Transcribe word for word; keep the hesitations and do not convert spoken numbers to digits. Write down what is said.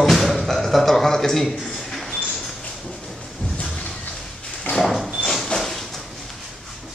Estar trabajando aquí así.